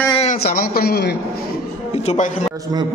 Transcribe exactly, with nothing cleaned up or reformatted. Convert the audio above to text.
Sanang tong itu pai.